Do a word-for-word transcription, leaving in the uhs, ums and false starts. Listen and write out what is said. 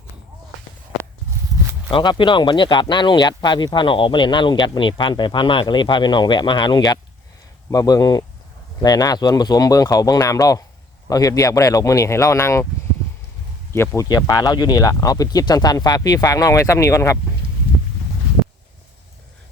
เอาครับพี่น้องบรรยากาศหน้าลุงยัดพาพี่พาน้องออกมาเล่นหน้าลุงยัดวันนี้ผ่านไปผ่านมาก็เลยพาพี่น้องแวะมาหาลุงยัด มาเบิง ไรหน้าสวนผสมเบิงเขาเบิงน้ำเราเราเฮ็ดเวียกบ่ได้หรอกมื้อนี้ให้เรานั่ง เกียบปูเกียบปลาเราอยู่นี่ล่ะเอาเป็นคลิปสั้นๆฝากพี่ฝากน้องไว้ซ้ำนี้ก่อนครับ